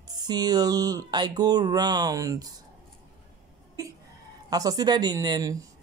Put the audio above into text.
till I go round. I've succeeded in